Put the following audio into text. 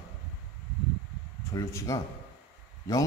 전류치가 0.